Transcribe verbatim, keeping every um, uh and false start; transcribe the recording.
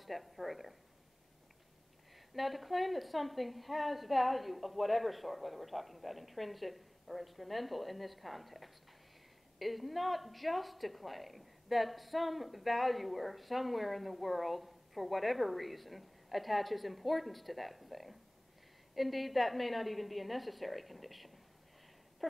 Step further. Now, to claim that something has value of whatever sort, whether we're talking about intrinsic or instrumental in this context, is not just to claim that some valuer somewhere in the world, for whatever reason, attaches importance to that thing. Indeed, that may not even be a necessary condition.